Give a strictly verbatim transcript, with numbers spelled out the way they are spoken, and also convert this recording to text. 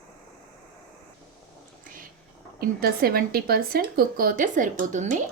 ఇంత seventy percent cook అవుతే సరిపోతుంది.